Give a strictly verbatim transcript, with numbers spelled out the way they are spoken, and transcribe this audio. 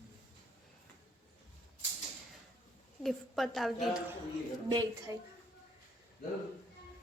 Gift પતાવી દીધું બે થઈ.